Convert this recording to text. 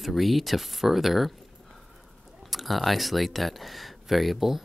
3 to further isolate that variable.